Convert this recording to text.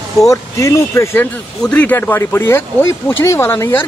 और तीनों पेशेंट उधर ही डेड बॉडी पड़ी है, कोई पूछने वाला नहीं यार।